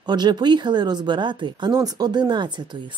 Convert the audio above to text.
Отже, поїхали розбирати анонс 11-ї.